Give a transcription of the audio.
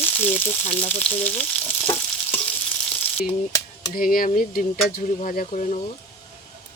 নিয়ে একটু ঠান্ডা করতে দেবো। ডিম ভেঙে আমি ডিমটা ঝুরি ভাজা করে নেবো।